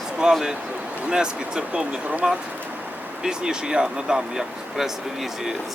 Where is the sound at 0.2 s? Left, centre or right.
Centre.